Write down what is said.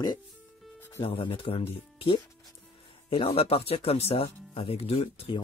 Là, on va mettre quand même des pieds. Et là, on va partir comme ça, avec deux triangles.